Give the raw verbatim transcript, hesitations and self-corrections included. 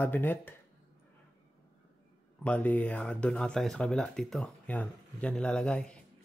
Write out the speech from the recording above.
Cabinet. Bali, uh, doon ata sa kabila dito. Yan, diyan nilalagay.